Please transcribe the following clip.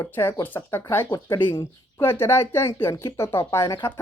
ดแชร์กด Subscribe กดกระดิ่ง เพื่อจะได้แจ้งเตือนคลิปต่อๆไปนะครับ